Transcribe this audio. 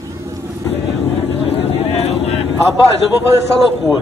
Rapaz, eu vou fazer essa loucura.